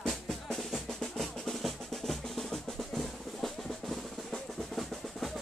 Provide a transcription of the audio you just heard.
(no speech)